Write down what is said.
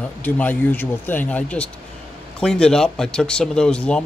Do my usual thing. I just cleaned it up. I took some of those lumps.